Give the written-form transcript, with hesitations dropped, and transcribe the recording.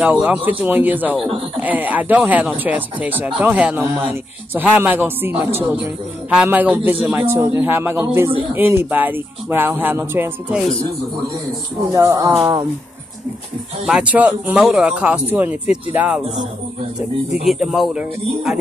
No, I'm 51 years old, and I don't have no transportation. I don't have no money. So how am I going to see my children? How am I going to visit my children? How am I going to visit anybody when I don't have no transportation? You know, my truck motor costs $250 to get the motor. I